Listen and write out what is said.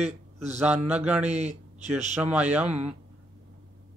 ځان نه ګڼي چې شمع یم.